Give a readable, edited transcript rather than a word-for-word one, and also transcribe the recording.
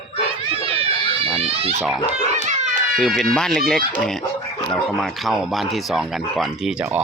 บ้านที่สอง คือเป็นบ้านเล็กๆนะฮะเราก็มาเข้าบ้านที่สองกันก่อนที่จะออก